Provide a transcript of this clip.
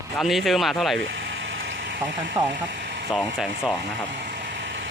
ลำนี้ซื้อมาเท่าไหร่พี่ 220,000ครับ 220,000นะครับ